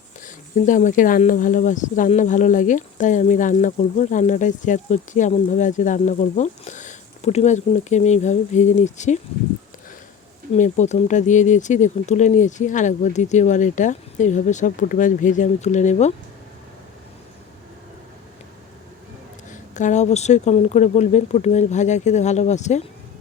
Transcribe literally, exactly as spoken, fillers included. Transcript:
কিন্তু আমাকে রান্না ভালোবাসে, রান্না ভালো লাগে, তাই আমি রান্না করব। রান্নাটাই শেয়ার করছি, এমনভাবে আজকে রান্না করব। পুঁটি মাছগুলোকে আমি এইভাবে ভেজে নিচ্ছি। আমি প্রথমটা দিয়ে দিয়েছি, দেখুন তুলে নিয়েছি। আর একবার দ্বিতীয়বার এটা এইভাবে সব পুঁটি মাছ ভেজে আমি তুলে নেব। কারা অবশ্যই কমেন্ট করে বলবেন পুঁটি মাছ ভাজা খেতে ভালোবাসে।